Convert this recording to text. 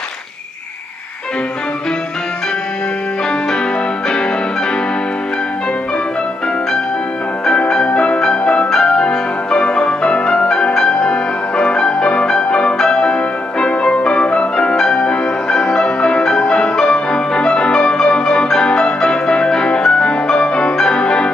(no speech)